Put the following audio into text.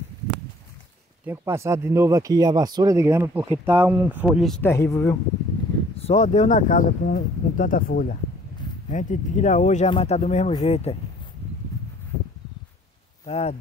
Tenho que passar de novo aqui a vassoura de grama, porque tá um folhiço terrível, viu? Só Deus na casa com tanta folha. A gente tira hoje, amanhã tá do mesmo jeito. Tá.